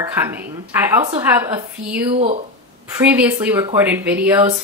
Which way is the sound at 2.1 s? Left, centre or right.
Centre.